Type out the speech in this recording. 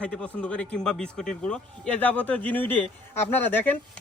খাইতে পছন্দ করে, কিংবা বিস্কুটের গুঁড়ো, এ যাবতীয় জিনিস দিয়ে আপনারা দেখেন।